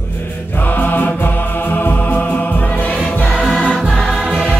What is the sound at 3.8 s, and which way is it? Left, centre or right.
Music, centre.